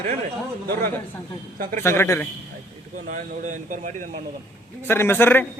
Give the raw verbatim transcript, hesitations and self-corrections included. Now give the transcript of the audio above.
ಸಂಕ್ರಟ್ಟಿ ರೀ. ಇಟ್ಕೊಂಡು ನಾಳೆ ನೋಡಿ, ಎನ್ಕ್ವೈರಿ ಮಾಡಿ ಇದನ್ನ ಮಾಡೋದನ್ನ. ಸರ್, ನಿಮ್ಮ ಹೆಸರು ರೀ?